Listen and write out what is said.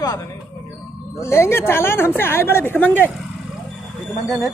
लेंगे चालान हमसे, आए बड़े भिखमंगे।